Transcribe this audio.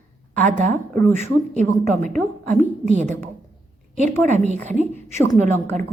আদা, রসুন এবং টমেটো আমি দিয়ে দেব। এরপর আমি এখানে শুকনো লঙ্কার।